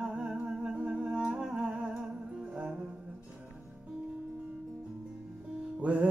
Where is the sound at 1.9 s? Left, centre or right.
Centre.